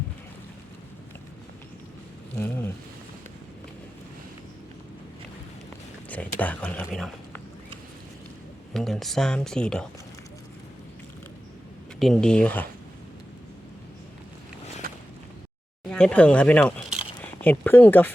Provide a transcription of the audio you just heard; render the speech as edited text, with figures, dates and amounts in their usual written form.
ใส่ตาก่อนครับพี่น้อง เห็นกันสามสี่ดอก ดินดีอยู่ค่ะ เห็ดเผิ้งครับพี่น้อง เห็ดผึ้งกาแฟ